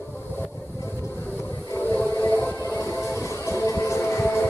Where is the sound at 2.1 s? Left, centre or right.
Left.